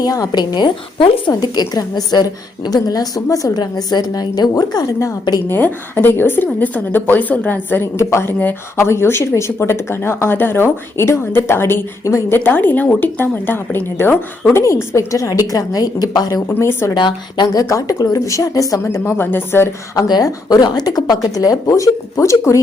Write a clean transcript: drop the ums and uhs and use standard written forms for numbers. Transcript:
அப்படின்னு போலீஸ் வந்து கேட்குறாங்க. சார் இவங்கெல்லாம் சும்மா சொல்றாங்க சார், நான் இந்த ஊர்க்காரன் தான் அப்படின்னு அந்த யோசிர் வந்து சொன்னது பொய் சொல்றான் சார். இங்க பாருங்க, அவன் யோசிர் வேஷம் போட்டதுக்கான ஆதாரம் இதோ அந்த தாடி, இவன் இந்த தாடியெல்லாம் ஒட்டிட்டு தான் வந்தான் அப்படின்னதும் உடனே இன்ஸ்பெக்டர் அடிக்கிறாங்க. இங்க பாரு, உண்மையை சொல்லுடா, நாங்க காட்டுக்குள்ள ஒரு விசாரணை சம்பந்தமா வந்தோம் சார். அங்க ஒரு ஆத்துக்கு பக்கத்துல பூஜைக்குரிய.